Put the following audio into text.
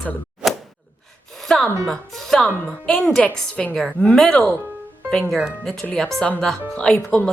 Thumb, thumb, index finger, middle finger. Ne türlü yapsam da ayıp olmaz.